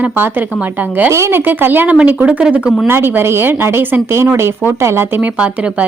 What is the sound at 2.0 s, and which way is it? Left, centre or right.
Speech, right.